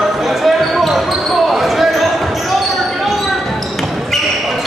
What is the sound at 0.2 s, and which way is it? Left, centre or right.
Basketball bounce, centre.